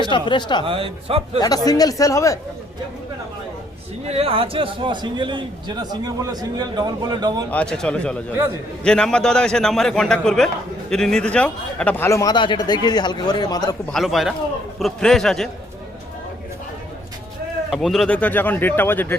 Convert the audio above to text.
ফ্রেশটা। হ্যাঁ, সব fresh। একটা সিঙ্গেল সেল হবে? সিঙ্গেল আছে, সিঙ্গেলই, যেটা সিঙ্গেল বললে সিঙ্গেল, ডবল বললে ডবল। আচ্ছা, চলো চলো চলো। ঠিক আছে। যে নাম্বার দেওয়া থাকে সেই নাম্বারে কন্ট্যাক্ট করবে যদি নিতে চাও। একটা ভালো মাদা আছে, এটা দেখিয়ে দিই হালকা করে। মাদাটা খুব ভালো পায়রা, পুরো ফ্রেশ আছে। আর বন্ধুরা দেখতে পাচ্ছি এখন 1:30 বাজে।